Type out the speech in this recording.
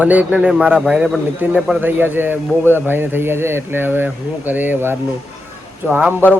મને એકને નહીં, મારા ભાઈને પણ, નીતિનને પણ થઈ ગયા છે, બહુ બધા ભાઈને થઈ ગયા છે. એટલે હવે શું કરે વારનું જો આમ બરોબર.